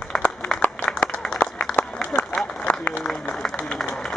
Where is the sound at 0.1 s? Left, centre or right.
Centre.